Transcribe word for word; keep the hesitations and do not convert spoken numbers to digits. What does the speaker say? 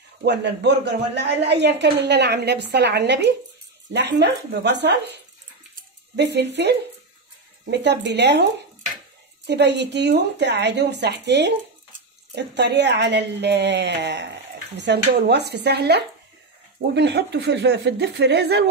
ولا البرجر ولا ايا كان اللي أنا عاملاه بالصلاة على النبي. لحمه ببصل بفلفل متبلاهم، تبيتيهم تقعديهم ساعتين. الطريقة على في صندوق الوصف سهلة، وبنحطه في في الديب فريزر.